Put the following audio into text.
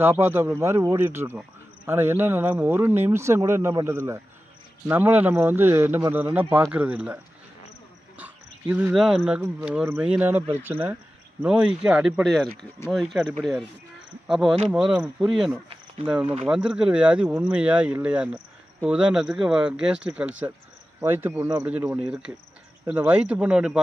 காப்பாற்ற மாதிரி ஓடிட்டுருக்கோம். ஆனால் என்னென்னா நம்ம ஒரு நிமிஷம் கூட என்ன பண்ணுறதில்ல, நம்மளை நம்ம வந்து என்ன பண்ணுறதுன்னா பார்க்குறது இல்லை. இதுதான் எனக்கு ஒரு மெயினான பிரச்சனை, நோய்க்கு அடிப்படையாக இருக்குது, நோய்க்கு அடிப்படையாக இருக்குது. அப்போ வந்து முதல்ல நம்ம புரியணும், இந்த நமக்கு வந்திருக்கிற வியாதி உண்மையா இல்லையான்னு. இப்போ உதாரணத்துக்கு கேஸ்ட்ரிக் அல்சர், வயிற்று புண்ணு அப்படின்னு சொல்லி ஒன்று இருக்குது. இந்த வயிற்று புண்ணு அப்படி.